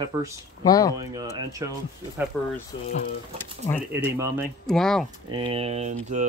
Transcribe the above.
Peppers. Wow. Growing ancho peppers, edamame. Wow. And